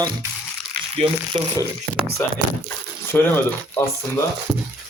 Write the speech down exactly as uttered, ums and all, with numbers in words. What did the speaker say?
Geometri kitabı söylemiştim, bir saniye. Söylemedim aslında.